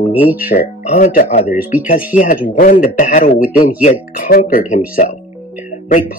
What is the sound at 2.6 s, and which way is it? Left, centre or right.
Speech, left.